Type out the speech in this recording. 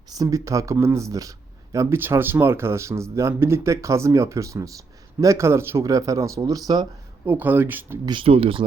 Sizin bir takımınızdır. Yani bir çalışma arkadaşınızdır. Yani birlikte kazım yapıyorsunuz. Ne kadar çok referans olursa o kadar güçlü oluyorsunuz.